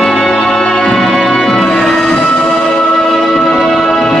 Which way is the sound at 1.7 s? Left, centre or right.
Centre.